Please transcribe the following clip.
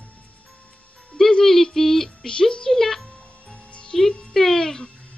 Désolée les filles, je suis là. Super.